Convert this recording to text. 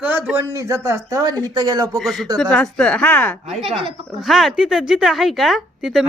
दोन्ही जात असतं आणि इथं गेलं पक सुटत असतं. हा. ऐका. हा, तिथं जिथं आहे का तिथं.